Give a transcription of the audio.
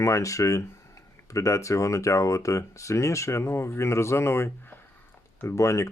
Менший, прийдеться його натягувати сильніше, ну, він резиновий. Відбойник.